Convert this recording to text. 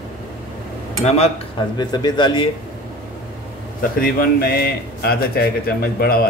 नमक हस्ब तबीयत डालिए, तकरीबन मैं आधा चाय का चम्मच बड़ा वाला।